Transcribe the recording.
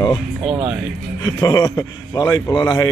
Jo. Polonahej. Malej polonahej.